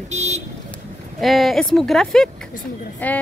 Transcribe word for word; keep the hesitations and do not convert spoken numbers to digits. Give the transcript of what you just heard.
آه اسمه جرافيك. اسمه جرافيك. آه.